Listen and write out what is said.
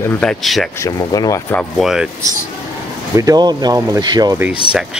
And veg section, we're going to have to have words. We don't normally show these sections.